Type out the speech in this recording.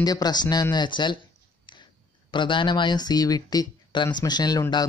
ഇതിന്റെ പ്രശ്നം എന്ന് വെച്ചാൽ പ്രധാനമായും CVT ട്രാൻസ്മിഷനിൽ ഉണ്ടാകുന്ന.